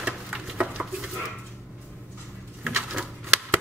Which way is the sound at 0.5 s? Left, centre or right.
Right.